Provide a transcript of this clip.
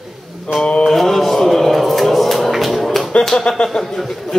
Oh. Ja, das tut mir leid.